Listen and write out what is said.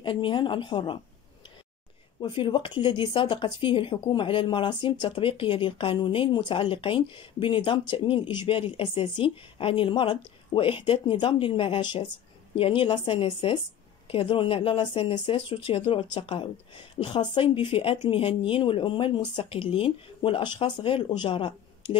المهن الحرة. وفي الوقت الذي صادقت فيه الحكومة على المراسيم التطبيقية للقانونين المتعلقين بنظام التأمين الإجباري الأساسي عن المرض وإحداث نظام للمعاشات، يعني la CNSS، كيهضروا لنا على la CNSS وتيهضروا على التقاعد الخاصين بفئات المهنيين والعمال المستقلين والأشخاص غير الأجراء.